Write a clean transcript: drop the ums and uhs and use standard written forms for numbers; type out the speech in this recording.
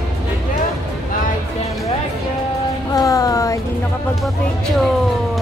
Ay, hindi nakapagpa-picture.